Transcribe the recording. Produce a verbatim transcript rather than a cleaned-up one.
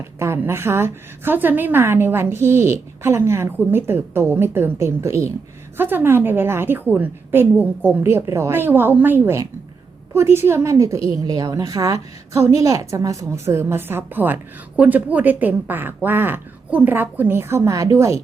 กันนะคะ เขาจะไม่มาในวันที่พลังงานคุณไม่เติบโตไม่เติมเต็มตัวเอง เขาจะมาในเวลาที่คุณเป็นวงกลมเรียบร้อย ไม่เว้าไม่แหว่ง ผู้ที่เชื่อมั่นในตัวเองแล้วนะคะ เขานี่แหละจะมาส่งเสริมมา support คุณจะพูดได้เต็มปากว่า คุณรับคนนี้เข้ามาด้วย